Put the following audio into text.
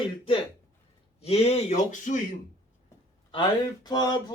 일 때 얘 역수인 알파.